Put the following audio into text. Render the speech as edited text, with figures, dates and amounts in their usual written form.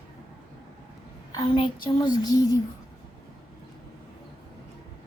আমরা 1 চামচ ঘি দিব।